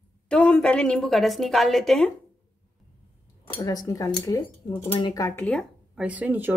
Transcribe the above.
तो हम पहले नींबू का रस निकाल लेते हैं। तो रस निकालने के लिए नींबू को मैंने काट लिया और इसे निचोड़।